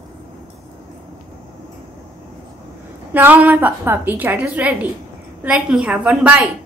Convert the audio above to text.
Now my papdi chaat is ready. Let me have one bite.